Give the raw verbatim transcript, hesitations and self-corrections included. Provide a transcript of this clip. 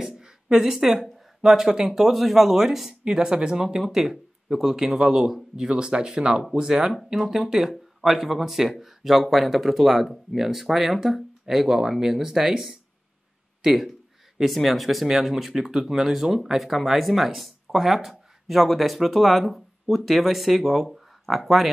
Vezes t. Note que eu tenho todos os valores e dessa vez eu não tenho t. Eu coloquei no valor de velocidade final o zero e não tenho t. Olha o que vai acontecer. Jogo quarenta para o outro lado, menos quarenta é igual a menos dez t. Esse menos com esse menos, multiplico tudo por menos um, aí fica mais e mais, correto? Jogo dez para o outro lado, o t vai ser igual a quarenta.